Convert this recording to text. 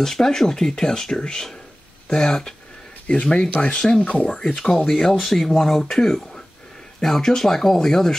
The specialty testers that is made by Sencore, it's called the LC102. Now, just like all the other